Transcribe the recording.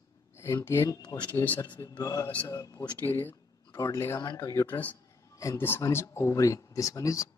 Anterior posterior surface, posterior broad ligament of uterus, and this one is ovary. This one is